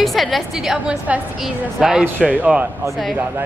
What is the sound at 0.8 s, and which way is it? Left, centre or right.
Speech, centre.